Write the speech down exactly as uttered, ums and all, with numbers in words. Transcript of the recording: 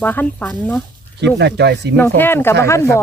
บ่ทันฝันเนาะ คลิปหน้าจอยสี น้องแท่นกับบ่ทันบอก